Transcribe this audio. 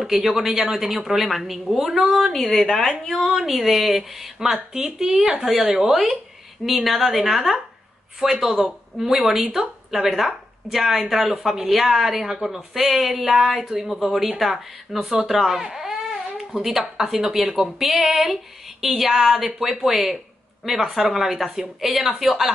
Porque yo con ella no he tenido problemas ninguno, ni de daño, ni de mastitis hasta el día de hoy, ni nada de nada. Fue todo muy bonito, la verdad. Ya entraron los familiares a conocerla, estuvimos 2 horitas nosotras juntitas haciendo piel con piel y ya después pues me pasaron a la habitación. Ella nació a las